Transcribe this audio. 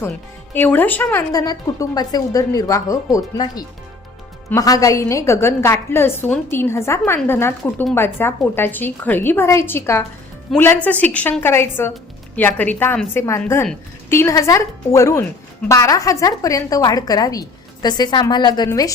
एवढ्याशा मानधनात कुटुंबाचे उदरनिर्वाह होत नाही. महागाईने गगन गाठलं असून 3000 मानधनात कुटुंबाच्या पोटाची खळगी भरायची का मुलांचं शिक्षण करायचं? याकरिता आमचे मानधन 3000 वरून 12,000 पर्यंत वाढ करावी. तसेच आम्हाला गणवेश.